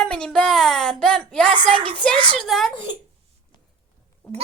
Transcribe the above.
Benim ben. Ya sen gitsene şuradan.